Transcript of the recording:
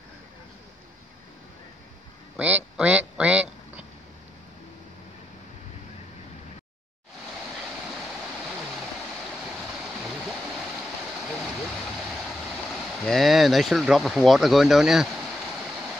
Yeah, nice little drop of water going down here.